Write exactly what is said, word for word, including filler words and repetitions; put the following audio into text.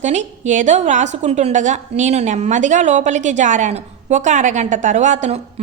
ఏదో వ్రాసుకుంటుండగా నేను నెమ్మదిగా లోపలికి జారాను. ఒక అరగంట తరువాతను.